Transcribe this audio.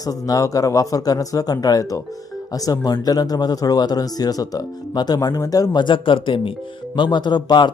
नाव करा वापर करण्यात सुद्धा कंटाळा येतो. असं म्हटल्यानंतर मात्र थोडं वातावरण सिरियस होतं. मात्र मांडणी म्हणते, "अरे, मजाक करते मी." मग मात्र पार्थ.